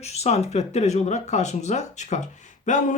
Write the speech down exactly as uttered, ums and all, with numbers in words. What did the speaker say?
santigrat derece olarak karşımıza çıkar. Ben bunu